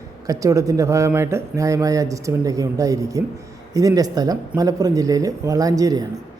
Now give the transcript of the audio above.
കച്ചവടത്തിന്റെ ഭാഗമായിട്ട് ന്യായമായ അഡ്ജസ്റ്റ്മെൻറ്റൊക്കെ ഉണ്ടായിരിക്കും. ഇതിന്റെ സ്ഥലം മലപ്പുറം ജില്ലയിൽ വളാഞ്ചേരിയാണ്.